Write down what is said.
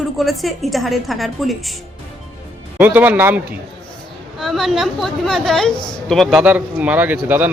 শুরু করেছে ইটাহারের থানার পুলিশ। তোমার নাম কি? আমার নাম প্রতিমা দাস। তোমার দাদার মারা গেছে, দাদার।